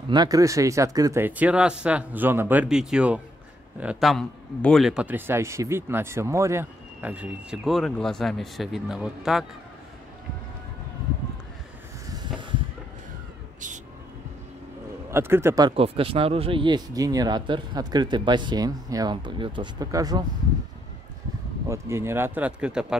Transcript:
На крыше есть открытая терраса, зона барбекю. Там более потрясающий вид на все море. Также видите горы, глазами все видно вот так. Открытая парковка снаружи, есть генератор, открытый бассейн. Я вам ее тоже покажу. Вот генератор, открытая парковка.